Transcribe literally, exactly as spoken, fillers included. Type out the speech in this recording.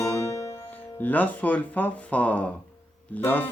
La, sol, fa, fa. La.